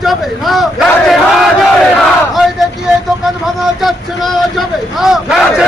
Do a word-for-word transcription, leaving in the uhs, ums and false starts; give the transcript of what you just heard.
যাবে না, যাচ্ছে না, যাবে না। ভয় দেখিয়ে দোকান ভাঙা যাচ্ছে না, যাবে না। যাচ্ছে।